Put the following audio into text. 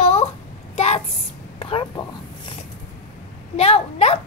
That's purple. No, not.